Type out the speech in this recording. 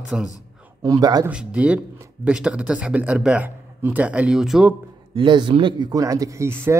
ادسنس. ومن بعد واش دير باش تقدر تسحب الأرباح نتاع اليوتيوب؟ لازم لك يكون عندك حساب.